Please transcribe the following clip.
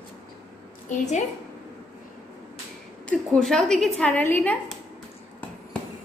এই যে তুই খোসাও দিকে ছাড়ালি না।